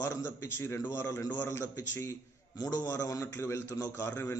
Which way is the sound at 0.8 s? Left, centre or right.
Left.